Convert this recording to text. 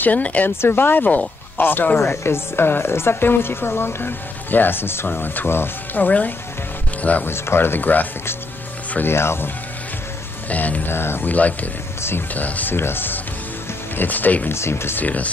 And survival. Off the Star has that been with you for a long time? Yeah, since 2112. Oh, really? That was part of the graphics for the album. And we liked it. It seemed to suit us. Its statement seemed to suit us.